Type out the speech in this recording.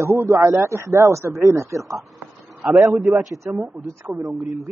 Yahudu ala 71 firqa, Abayahudi bacitsemo udutsiko 70.